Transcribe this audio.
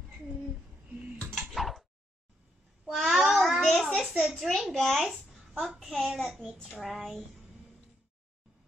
Wow, this is the drink, guys. Okay, let me try.